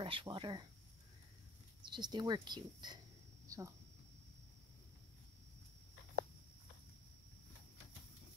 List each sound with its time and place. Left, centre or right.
0.0 s speech: right
1.9 s speech: centre
3.4 s a sound: centre